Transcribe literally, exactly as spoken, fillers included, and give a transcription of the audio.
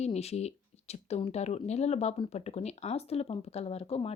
నిషి చెప్తూ ఉంటారు. నెలల బాబును పట్టుకుని ఆస్తుల పంపకాల వరకు.